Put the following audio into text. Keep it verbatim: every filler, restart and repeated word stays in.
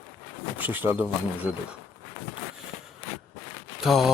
O prześladowaniu Żydów. To